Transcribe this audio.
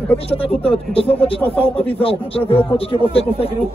Eu nem te ataco tanto, eu só vou te passar uma visão pra ver o quanto que você consegue.